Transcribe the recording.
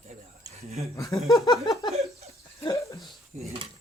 จักแล้ว